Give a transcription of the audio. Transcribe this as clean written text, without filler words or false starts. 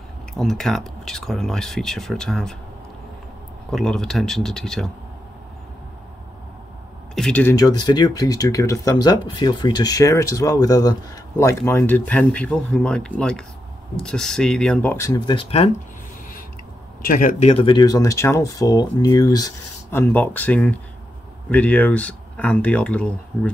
on the cap, which is quite a nice feature for it to have. Quite a lot of attention to detail. If you did enjoy this video, please do give it a thumbs up. Feel free to share it as well with other like-minded pen people who might like to see the unboxing of this pen. Check out the other videos on this channel for news, unboxing videos, and the odd little review.